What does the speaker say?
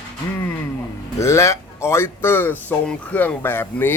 และ oyster ทรงเครื่องแบบนี้